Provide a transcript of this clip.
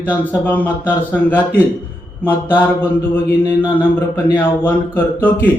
विधानसभा मतदारसंघातील मतदार बंधू भगिनींना नम्रपणे आवाहन करतो की.